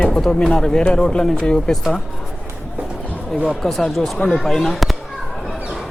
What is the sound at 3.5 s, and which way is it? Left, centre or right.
Speech, centre.